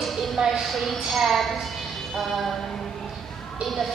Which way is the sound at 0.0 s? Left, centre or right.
Centre.